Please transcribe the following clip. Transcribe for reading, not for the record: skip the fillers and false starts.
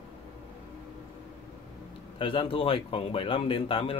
Thời gian thu hoạch khoảng 75 đến 85.